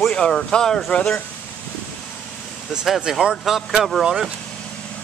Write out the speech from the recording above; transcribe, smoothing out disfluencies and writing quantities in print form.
Or tires rather. This has a hard top cover on it.